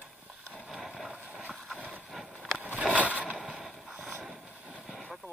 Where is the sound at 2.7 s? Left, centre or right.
Right.